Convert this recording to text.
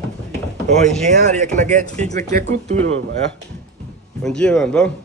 Ó, engenharia aqui na GetFix aqui é cultura, papai, ó. Bom dia, mano, bom?